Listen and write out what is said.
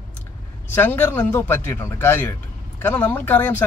ശങ്കറിന് എന്തോ പറ്റിയിട്ടുണ്ട് കാര്യമായിട്ട്. കാരണം നമ്മൾക്കറിയാം.